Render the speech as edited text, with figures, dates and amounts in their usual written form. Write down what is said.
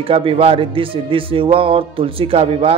का विवाह रिद्धि सिद्धि से हुआ और तुलसी का विवाह